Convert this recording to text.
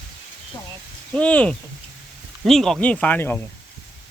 ยิงออก ยิงฝานี่ออก